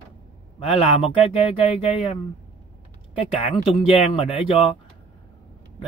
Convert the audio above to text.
Mà là một cái cảng trung gian mà để cho.